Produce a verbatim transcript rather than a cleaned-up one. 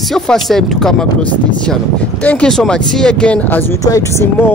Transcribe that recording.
It's your first time to come across this channel. Thank you so much. See you again as we try to see more.